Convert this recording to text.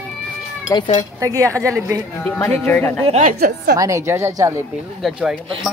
Kay sir. Tagiya ka Jollibee. Hindi, manager na na. Manager sa Jollibee. Graduate.